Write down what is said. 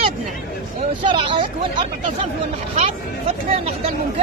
بلادنا شارع هيك وين 14 جانفي وين محطات فطلعنا حدا.